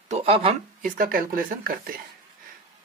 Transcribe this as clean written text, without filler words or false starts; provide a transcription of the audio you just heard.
तो अब हम इसका कैलकुलेशन करते हैं।